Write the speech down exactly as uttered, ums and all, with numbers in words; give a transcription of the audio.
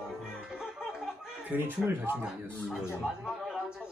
괜히 춤을 잘 춘 게 아니었어. 음, 맞아.